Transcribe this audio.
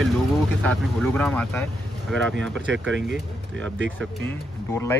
लोगों के साथ में होलोग्राम आता है। अगर आप यहाँ पर चेक करेंगे तो आप देख सकते हैं डोर लाइट।